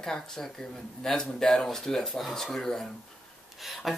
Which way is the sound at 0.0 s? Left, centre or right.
Centre.